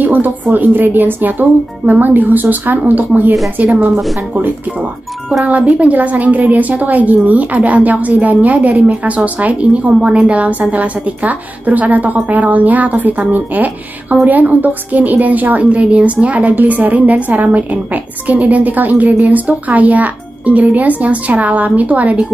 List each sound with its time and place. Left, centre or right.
0.0 s a woman's voice: right
5.4 s a woman's voice: right